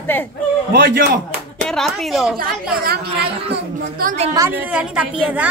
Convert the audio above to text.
Voy yo. Qué rápido. Ya, piedad, mira, hay un montón de inválidos y Anita, piedad.